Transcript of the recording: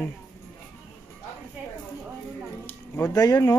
O, dayan oh.